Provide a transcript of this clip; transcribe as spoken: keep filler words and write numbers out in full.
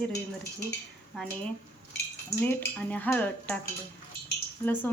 हिरवी मिरची आणि मीठ आणि हळद टाकले. लसूण.